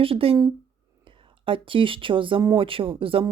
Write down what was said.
Тиждень, а ті, що